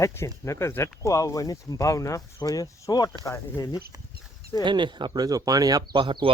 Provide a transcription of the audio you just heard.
રાખીને, નકર ઝટકો આવવાની સંભાવના 100% રહેલી છે ને. આપણે જો પાણી આપવા હાટું.